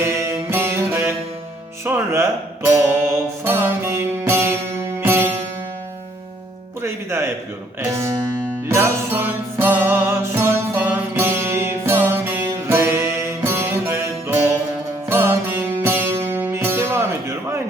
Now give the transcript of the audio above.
Mi, re. Sonra do, fa, mi, mi, mi. Burayı bir daha yapıyorum. Es. La, sol, fa, sol, fa, mi, fa, mi, re, mi, re, do, fa, mi, mi, mi. Devam ediyorum. Aynı.